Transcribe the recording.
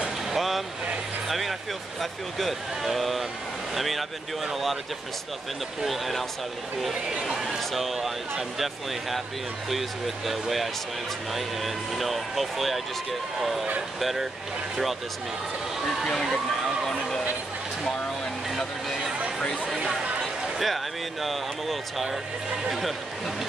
I mean, I feel good. I mean, I've been doing a lot of different stuff in the pool and outside of the pool, so I'm definitely happy and pleased with the way I swam tonight, and hopefully I just get better throughout this meet. Are you feeling good now going into tomorrow and another day of racing? Yeah, I mean, I'm a little tired.